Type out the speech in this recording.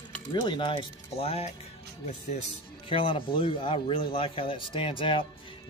Really nice black with this Carolina blue. I really like how that stands out.